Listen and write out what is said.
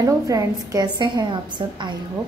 Hello friends, कैसे हैं आप सब? I hope.